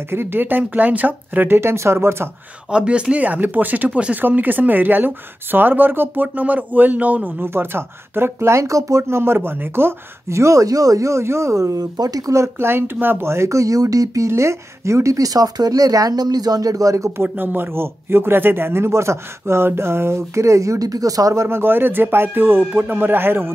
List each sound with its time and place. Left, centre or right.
0.1 s speech: right
1.6 s a man's voice: right
2.7 s speech: centre
7.4 s a man's voice: right
9.0 s speech: right
12.4 s a man's voice: right
14.2 s speech: right
17.2 s a man's voice: right
21.5 s speech: right